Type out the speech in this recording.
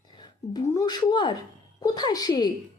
বুনো শুয়ার? কোথায় সে?